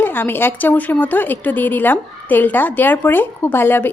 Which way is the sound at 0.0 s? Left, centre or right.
Left.